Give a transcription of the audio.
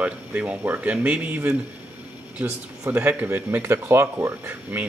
But they won't work. And maybe even just for the heck of it, make the clock work.